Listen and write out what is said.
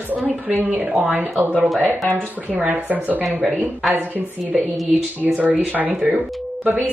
Just only putting it on a little bit. I'm just looking around because I'm still getting ready. As you can see, the ADHD is already shining through. But